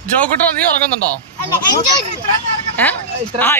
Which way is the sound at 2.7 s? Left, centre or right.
Centre.